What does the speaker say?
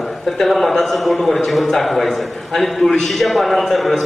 तर त्याला मधाचं बोट वरचीवर चाटवायचं आणि तुळशीच्या पानांचा रस.